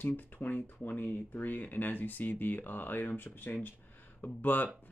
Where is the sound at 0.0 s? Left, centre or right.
Left.